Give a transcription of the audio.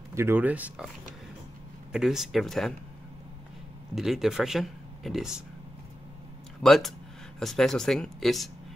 You do this. I do this every time. Delete the fraction and this. But a special thing is